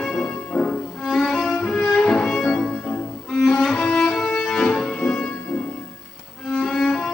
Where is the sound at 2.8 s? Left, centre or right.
Left.